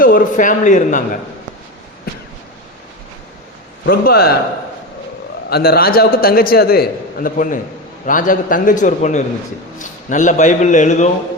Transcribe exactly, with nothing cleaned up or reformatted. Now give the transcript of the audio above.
ஒரு ஃபேமிலி இருந்தாங்க. ரொம்ப அந்த ராஜாவுக்கு தங்கச்சி, அது அந்த பொண்ணு ராஜாவுக்கு தங்கச்சி ஒரு பொண்ணு இருந்துச்சு. நல்ல பைபிளில் எழுதும்.